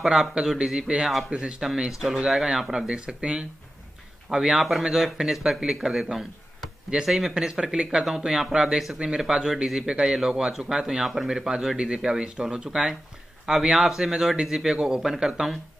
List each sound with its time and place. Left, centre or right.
0.0 s a man's voice: centre